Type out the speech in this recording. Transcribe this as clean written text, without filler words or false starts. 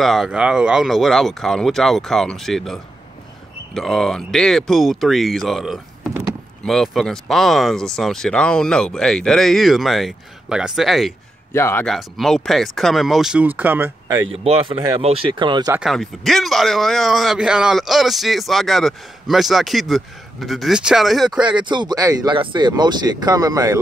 I don't know what I would call them, which I would call them shit, the Deadpool threes or the motherfucking Spawns or some shit. I don't know, but hey, that ain't is, man. Like I said, hey, y'all, I got some more packs coming, more shoes coming. Hey, your boy finna have more shit coming. I kind of be forgetting about it. You know, I be having all the other shit, so I gotta make sure I keep this channel here cracking too. But hey, like I said, more shit coming, man.